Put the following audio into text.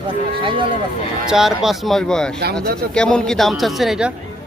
4-5 মাস বয়স। আচ্ছা, কেমন কি দাম চাচ্ছেন এটা?